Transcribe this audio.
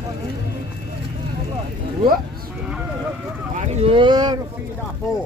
Marinheiro, filho da porra.